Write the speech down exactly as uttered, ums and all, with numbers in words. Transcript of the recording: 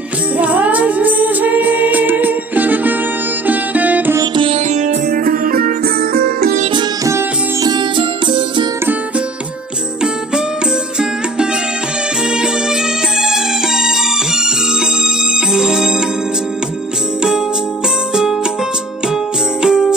राज है।